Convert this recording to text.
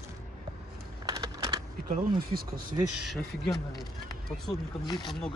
Пикароны Фискарс, вещь офигенная. Подсобником жить намного.